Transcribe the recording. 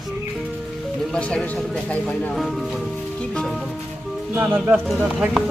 Member সাহেবের সাথে দেখাই হয় না অনেকদিন পরে, কি বিষয় বলো? না না, ব্যস্ততা থাকি।